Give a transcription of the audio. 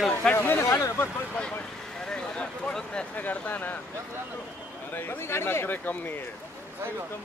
अरे करता है ना। अरे इसके नखरे कम नहीं है।